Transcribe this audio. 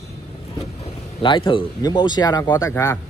Lái thử những mẫu xe đang có tại cửa hàng.